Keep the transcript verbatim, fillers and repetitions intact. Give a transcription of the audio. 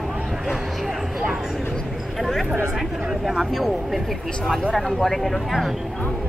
Allora poi la gente non lo chiama più perché dice: ma allora non vuole che lo chiami, no?